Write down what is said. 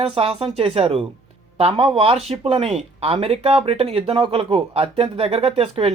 సాహసం చేశారు. తమ వార్షిప్లని అమెరికా, బ్రిటన్ యుద్ధ నౌకలకు అత్యంత దగ్గరగా తీసుకువెళ్లారు.